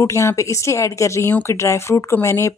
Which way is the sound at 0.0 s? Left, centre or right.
Left.